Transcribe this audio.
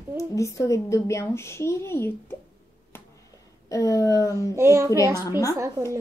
Visto che dobbiamo uscire, io e te. E pure mamma.